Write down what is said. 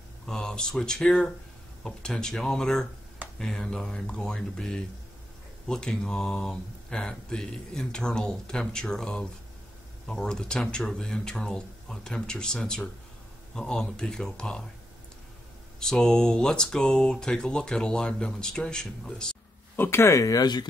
Switch here, a potentiometer, and I'm going to be looking at the internal temperature of, or the temperature of the internal temperature sensor on the PicoPi. So let's go take a look at a live demonstration of this. Okay, as you can